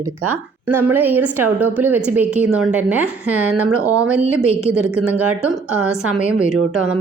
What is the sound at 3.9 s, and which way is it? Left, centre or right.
Speech, centre.